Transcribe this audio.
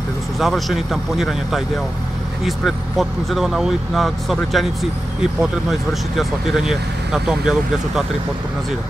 Da su završeni, tamponiran je taj deo ispred potpornih zidova na saobraćajnici i potrebno je izvršiti asfaltiranje na tom delu gde su ta tri potporna zida.